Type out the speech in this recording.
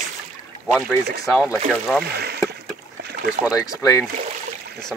One basic sound like a drum. That's what I explained in some